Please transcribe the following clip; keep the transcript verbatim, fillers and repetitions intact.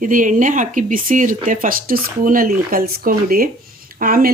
ಇದು ಎಣ್ಣೆ ಹಾಕಿ ಬಿಸಿ ಇರುತ್ತೆ, ಫಸ್ಟು ಸ್ಪೂನಲ್ಲಿ ಹಿಂಗೆ ಕಲಿಸ್ಕೊಬಿಡಿ. ಆಮೇಲೆ.